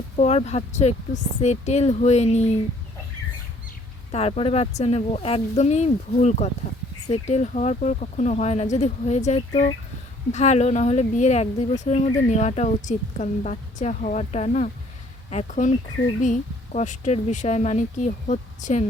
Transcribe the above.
পর ভাবছো একটু সেটেল হয়ে নিই, তারপরে বাচ্চা নেব, একদমই ভুল কথা। সেটেল হওয়ার পর কখনো হয় না। যদি হয়ে যায় তো ভালো, নাহলে বিয়ের 1-2 বছরের মধ্যে নেওয়াটা উচিত, কারণ বাচ্চা হওয়াটা না এখন খুবই কষ্টের বিষয়, মানে কি হচ্ছে না।